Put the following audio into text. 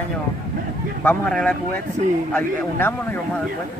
Año vamos a regalar juguetes. Sí. Unámonos y vamos a dar juguetes.